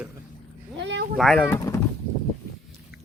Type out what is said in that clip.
เร็วๆ หลายแล้ว